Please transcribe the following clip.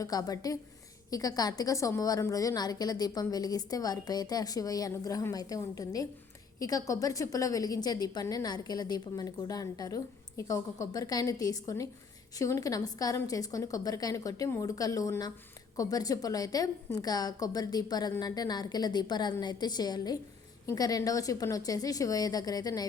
కాబట్టి ఇక కార్తీక సోమవారం రోజు నారికేల దీపం వెలిగిస్తే వారిపై అయితే శివయ్య అనుగ్రహం అయితే ఉంటుంది. ఇక కొబ్బరి చిప్పలో వెలిగించే దీపాన్ని నారికేల దీపం అని కూడా అంటారు. ఇక ఒక కొబ్బరికాయని తీసుకొని శివునికి నమస్కారం చేసుకొని కొబ్బరికాయని కొట్టి మూడు కళ్ళు ఉన్న కొబ్బరి చిప్పలో అయితే ఇంకా కొబ్బరి దీపారాధన అంటే నారికేల దీపారాధన అయితే చేయాలి. ఇంకా రెండవ చిప్పను వచ్చేసి శివయ్య దగ్గర అయితే.